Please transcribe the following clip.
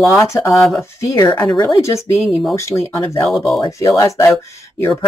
Lot of fear and really just being emotionally unavailable. I feel as though your